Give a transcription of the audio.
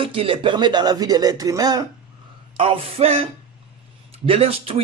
Qui les permet dans la vie de l'être humain, afin de l'instruire.